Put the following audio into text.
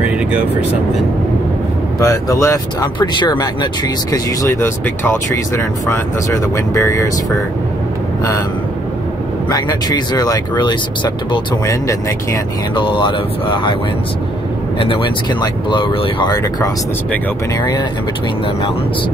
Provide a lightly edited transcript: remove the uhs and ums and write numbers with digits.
Ready to go for something. But the left, I'm pretty sure are Macnut trees, because usually those big tall trees that are in front, those are the wind barriers for, Macnut trees are like really susceptible to wind, and they can't handle a lot of high winds. And the winds can like blow really hard across this big open area in between the mountains.